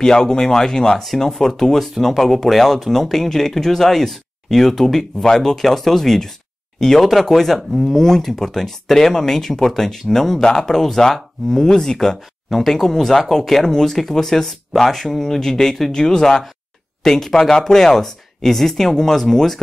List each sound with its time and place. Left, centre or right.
0.0 s speech: centre
12.4 s speech: centre
13.3 s speech: centre